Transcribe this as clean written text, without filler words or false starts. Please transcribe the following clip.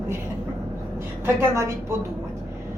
Таке навіть подумати.